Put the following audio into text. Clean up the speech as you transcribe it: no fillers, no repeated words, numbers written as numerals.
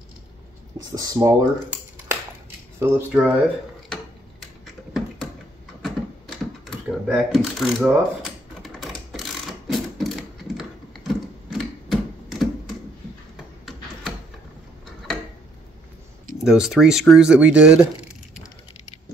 It's the smaller Phillips drive. I'm just going to back these screws off. Those three screws that we did